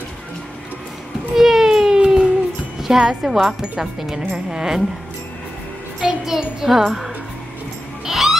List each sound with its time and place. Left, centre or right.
1.3 s a sound: centre
2.8 s a woman's voice: centre
3.6 s a woman's voice: centre
5.9 s music: centre